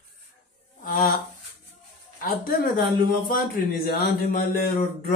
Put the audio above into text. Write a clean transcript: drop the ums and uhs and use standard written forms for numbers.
Artemether and lumefantrine is an anti-malarial drug.